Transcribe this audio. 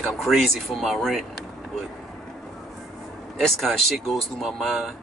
I'm crazy for my rent, but that's kind of shit goes through my mind.